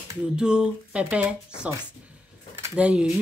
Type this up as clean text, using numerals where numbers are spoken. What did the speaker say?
You do pepper sauce. Then you.